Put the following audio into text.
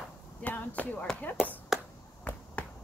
down to our hips.